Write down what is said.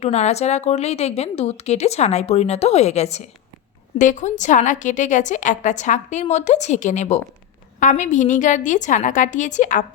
একটু নাড়াচাড়া করলেই দেখবেন দুধ কেটে ছানায় পরিণত হয়ে গেছে। দেখুন ছানা কেটে গেছে, একটা ছাঁকনির মধ্যে ছেঁকে নেব। আমি ভিনিগার দিয়ে ছানা কাটিয়েছি।